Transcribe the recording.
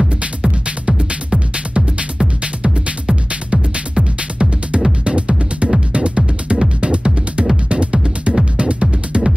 (no speech)